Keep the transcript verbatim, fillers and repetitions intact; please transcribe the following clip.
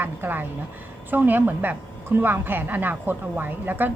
ไกลนะช่วงนี้เหมือนแบบคุณวางแผนอนาคตเอาไว้ แล้วก็